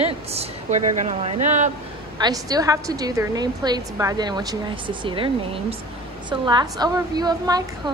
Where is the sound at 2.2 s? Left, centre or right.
Centre.